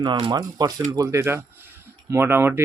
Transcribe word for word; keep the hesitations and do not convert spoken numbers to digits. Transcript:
Normal. কটসেন্স বলতে এটা মোটামুটি।